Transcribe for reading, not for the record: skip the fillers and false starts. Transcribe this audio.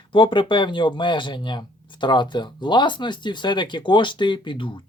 Попри певні обмеження, втрати власності, все-таки кошти підуть.